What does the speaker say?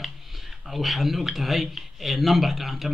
Waxaadna og tahay numberka aan ka.